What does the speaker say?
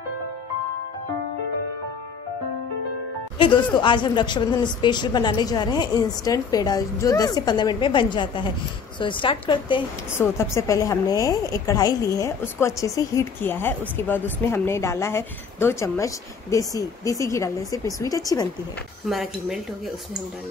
दोस्तों, आज हम रक्षाबंधन स्पेशल बनाने जा रहे हैं इंस्टेंट पेड़ा, जो 10 से 15 मिनट में बन जाता है। स्टार्ट करते हैं। सबसे पहले हमने एक कढ़ाई ली है, उसको अच्छे से हीट किया है। उसके बाद उसमें हमने डाला है 2 चम्मच देसी घी। डालने से स्वीट अच्छी बनती है। हमारा घी मेल्ट हो गया, उसमें हम डालेंगे।